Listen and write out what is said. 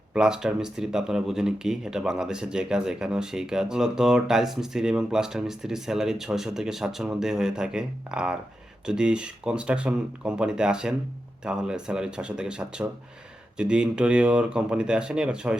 Plaster মিস্ত্রি তো আপনারা বুঝেনি কি, এটা বাংলাদেশের যে কাজ এখানেও সেই কাজ। মূলত টাইলস মিস্ত্রি এবং প্লাস্টার মিস্ত্রির স্যালারি 600 থেকে 700-র মধ্যে হয়ে থাকে। আর যদি কনস্ট্রাকশন কোম্পানিতে আসেন তাহলে স্যালারি 600 থেকে 700। যদি ইন্টেরিয়র কোম্পানিতে আসেন এরা ছয়।